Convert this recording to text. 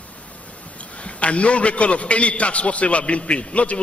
And no record of any tax whatsoever being paid, not even.